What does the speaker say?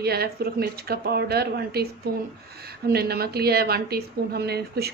लिया है सुरख मिर्च का पाउडर, 1 टीस्पून हमने नमक लिया है, 1 टीस्पून हमने खुश्क।